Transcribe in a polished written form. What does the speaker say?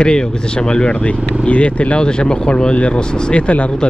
Creo que se llama Alberdi. Y de este lado se llama Juan Manuel de Rosas. Esta es la ruta.